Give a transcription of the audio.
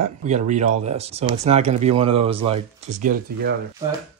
We got to read all this. So it's not going to be one of those like, just get it together. But